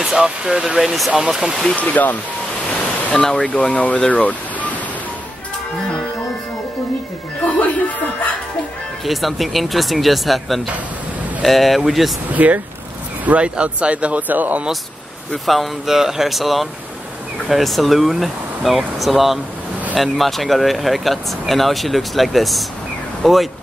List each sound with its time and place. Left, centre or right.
0.0 s speech: centre
1.8 s speech: left
3.1 s speech: centre; by 4.6 s left
9.0 s speech: centre
12.4 s speech: right
14.2 s speech: right
15.4 s speech: centre
15.9 s speech: centre